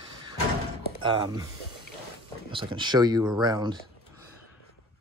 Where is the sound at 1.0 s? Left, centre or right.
Centre.